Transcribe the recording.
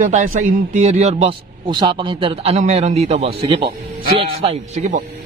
Tayo sa interior, boss. Usapang interior. Anong meron dito, boss? Sige po. CX-5. Sige po.